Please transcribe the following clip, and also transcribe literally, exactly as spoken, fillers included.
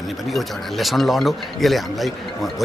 भन्ने पनि यो चाहिँ एउटा लेसन लर्न हो। यसले हामीलाई।